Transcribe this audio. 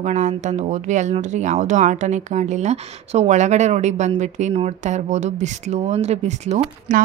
ಹೋಗೋಣ ಅಂತಂದು ಹೋದ್ವಿ. ಅಲ್ಲಿ ನೋಡಿದ್ರೆ ಯಾವುದೂ ಆಟೋನೇ ಕಾಣಲಿಲ್ಲ. ಸೊ ಒಳಗಡೆ ರೋಡಿಗೆ ಬಂದುಬಿಟ್ವಿ. ನೋಡ್ತಾ ಇರ್ಬೋದು, ಬಿಸಿಲು ಅಂದರೆ ಬಿಸಿಲು. ನಾವು.